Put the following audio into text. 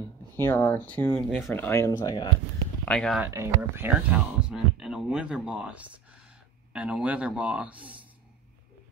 Here are two different items I got. I got a repair talisman and a wither boss.